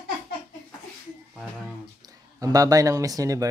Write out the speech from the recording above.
Parang Ang babay ng Miss Universe.